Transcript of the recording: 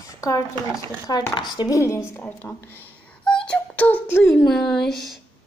Şu karton işte, karton işte, bildiğiniz karton. Ay, çok tatlıymış.